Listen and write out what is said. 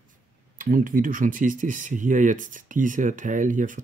Und wie du schon siehst, ist hier jetzt dieser Teil hier.